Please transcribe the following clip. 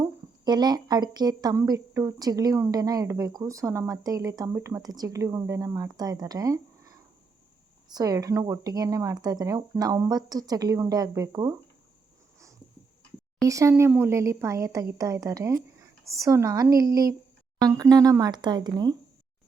ಎಲೆ ಅಡಿಕೆ ತಂಬಿಟ್ಟು ಚಿಗಳಿ ಉಂಡೆನ ಇಡಬೇಕು. ಸೊ ನಮ್ಮ ಅತ್ತೆ ಇಲ್ಲಿ ತಂಬಿಟ್ಟು ಮತ್ತು ಚಿಗಳಿ ಉಂಡೆನ ಮಾಡ್ತಾ ಇದ್ದಾರೆ. ಸೊ ಎರಡನ್ನೂ ಒಟ್ಟಿಗೆನೇ ಮಾಡ್ತಾ ಇದ್ದಾರೆ. 9 ಚಗಳಿ ಉಂಡೆ ಆಗಬೇಕು. ಈಶಾನ್ಯ ಮೂಲೆಯಲ್ಲಿ ಪಾಯ ತೆಗಿತಾ ಇದ್ದಾರೆ. ಸೊ ನಾನಿಲ್ಲಿ ಕಂಕಣನ ಮಾಡ್ತಾ ಇದ್ದೀನಿ.